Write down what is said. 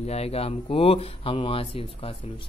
जाएगा हमको, हम वहाँ से उसका सोल्यूशन।